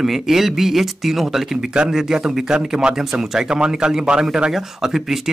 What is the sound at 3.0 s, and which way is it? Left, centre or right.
Speech, centre.